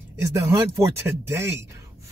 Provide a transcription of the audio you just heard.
It's the hunt for today.